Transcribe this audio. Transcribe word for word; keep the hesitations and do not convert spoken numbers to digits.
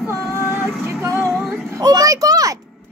Oh my god!